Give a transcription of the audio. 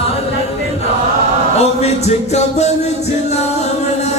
ओ विच कब्र चलावना।